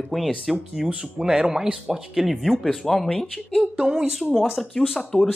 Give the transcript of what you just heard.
Reconheceu que o Sukuna era o mais forte que ele viu pessoalmente, então isso mostra que o Satoru